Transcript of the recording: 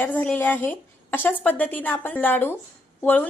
झालेले आहेत. अशाच पद्धतीने आपण लाडू वळून.